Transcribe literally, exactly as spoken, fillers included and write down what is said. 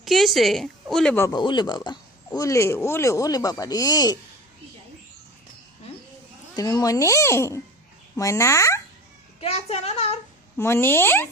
কি হয়েছে? ওলে বাবা, ওলে বাবা, ওলে ওলে ওলে বাবা রে। তুমি মনি মনা মনি।